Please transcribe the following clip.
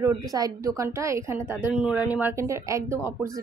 Road side দোকানটা, এখানে তাদের নুরানি মার্কেটের একদম অপোজিট।